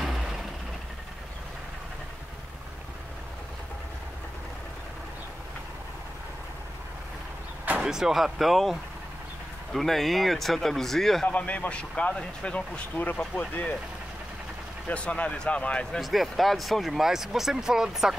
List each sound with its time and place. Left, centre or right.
0.0 s vehicle: centre
7.8 s speech: centre
11.2 s a man's voice: left
14.9 s speech: centre
16.0 s speech: centre